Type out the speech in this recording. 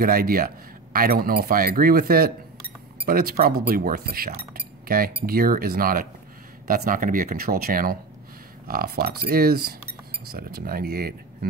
Good idea. I don't know if I agree with it, but it's probably worth a shot. Okay, gear is not a, that's not going to be a control channel. Flaps is, I'll set it to 98. And